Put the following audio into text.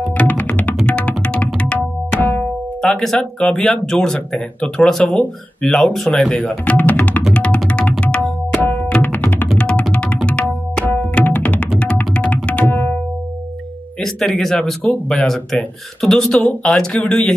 ता के साथ क भी आप जोड़ सकते हैं तो थोड़ा सा वो लाउड सुनाई देगा। इस तरीके से आप इसको बजा सकते हैं। तो दोस्तों आज की वीडियो यही।